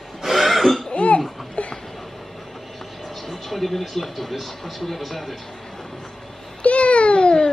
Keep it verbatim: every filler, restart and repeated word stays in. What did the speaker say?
Still twenty minutes left of this, plus whatever's added. Two.